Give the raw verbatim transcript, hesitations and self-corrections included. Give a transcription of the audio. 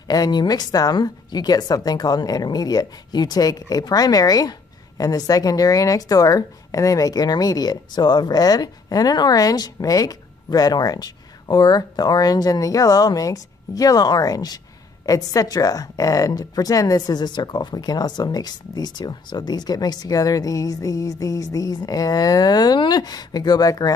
And you mix them, you get something called an intermediate. You take a primary and the secondary next door, and they make intermediate. So a red and an orange make red-orange, or the orange and the yellow makes yellow-orange, et cetera. And pretend this is a circle. We can also mix these two. So these get mixed together, these, these, these, these, and we go back around.